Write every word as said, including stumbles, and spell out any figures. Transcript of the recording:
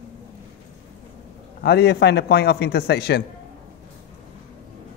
How do you find the point of intersection?